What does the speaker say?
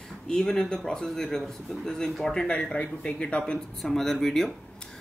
even if the process is irreversible. This is important. I'll try to take it up in some other video.